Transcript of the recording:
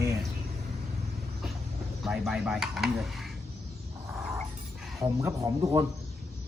ใบนี่เลย หอมครับหอมทุกคน